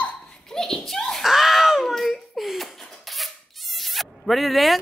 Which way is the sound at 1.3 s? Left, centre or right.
Centre.